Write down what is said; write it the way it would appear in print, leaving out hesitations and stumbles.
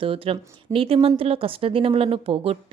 స్తోత్రం. నీతిమంతుల కష్టదినములను పోగొట్టి.